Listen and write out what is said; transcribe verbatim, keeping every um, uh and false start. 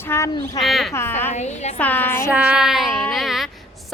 ชั่นค่ะ อ่ะ ลูกค้า ไซส์ ใช่นะคะ